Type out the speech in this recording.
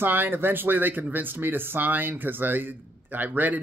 Sign. Eventually they convinced me to sign because I read it.